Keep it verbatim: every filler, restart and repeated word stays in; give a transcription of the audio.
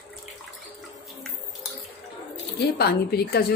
ये पानी पूरी का जो।